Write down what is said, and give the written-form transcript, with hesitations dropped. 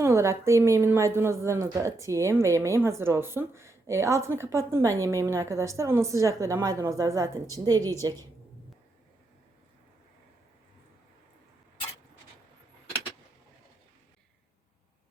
Son olarak da yemeğimin maydanozlarını da atayım ve yemeğim hazır olsun. Altını kapattım ben yemeğimin arkadaşlar. Onun sıcaklığıyla maydanozlar zaten içinde eriyecek.